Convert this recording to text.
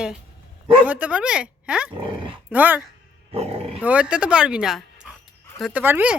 ধরতে পারবে? হ্যাঁ ধর, ধরতে তো পারবি না, ধরতে পারবি?